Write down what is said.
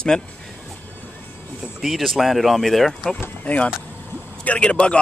The bee just landed on me there. Oh, hang on. Gotta get a bug off.